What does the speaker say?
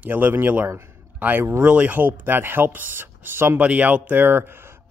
You live and you learn. I really hope that helps somebody out there.